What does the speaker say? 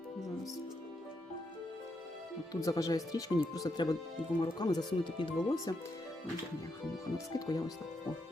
Зараз. Тут заважає стрічка, ні, просто треба двома руками засунути під волосся. Бляха, муха, навскидку я ось так. О.